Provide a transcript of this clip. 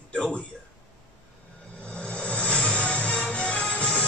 Doia.